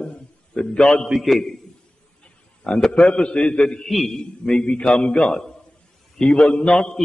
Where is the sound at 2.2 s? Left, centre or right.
Left.